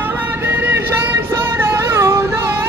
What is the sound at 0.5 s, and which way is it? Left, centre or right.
Music, right.